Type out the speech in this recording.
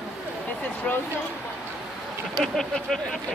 This is Rosa.